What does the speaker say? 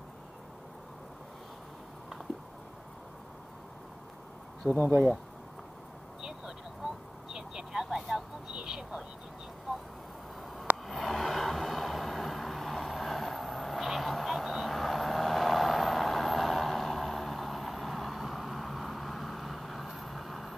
手动作业。解锁成功，请检查管道空气是否已经清空。水泵开启。